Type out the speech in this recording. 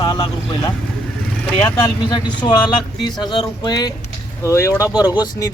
6 लाख रुपयाला. तर या तालमीसाठी 16,30,000 रुपये एवढा भरघोस निधी.